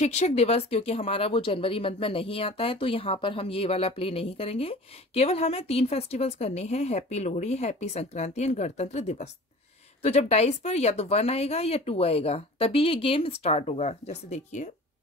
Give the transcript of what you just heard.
शिक्षक दिवस क्योंकि हमारा वो जनवरी मंथ में नहीं आता है तो यहाँ पर हम ये वाला प्ले नहीं करेंगे। केवल हमें 3 फेस्टिवल्स करने हैं, happy Lohri, happy Sankranti and गणतंत्र दिवस। तो जब डाइस पर या तो 1 आएगा या 2 आएगा तभी ये गेम स्टार्ट होगा। जैसे देखिए।